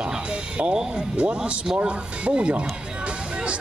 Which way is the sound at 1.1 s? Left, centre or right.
Right.